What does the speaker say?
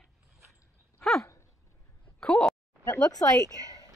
Huh. Cool. It looks like